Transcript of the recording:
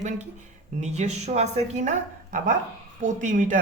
কি নিজস্ব আছে কি না, আবার প্রতি মিটার।